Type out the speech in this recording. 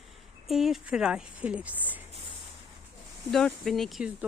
Airfry Philips 4200.